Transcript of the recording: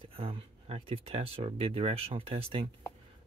Active test or bidirectional testing.